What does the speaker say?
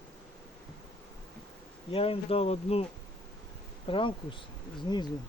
Я им дал одну рамку знизу.